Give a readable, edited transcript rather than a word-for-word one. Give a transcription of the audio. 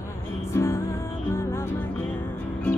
Selama-lamanya.